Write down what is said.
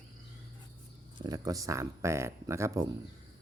แล้วก็ 38 นะครับผม